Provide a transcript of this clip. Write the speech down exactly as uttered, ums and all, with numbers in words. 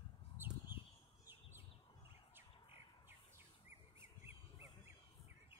(no speech)